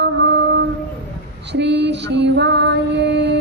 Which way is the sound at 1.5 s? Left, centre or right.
Right.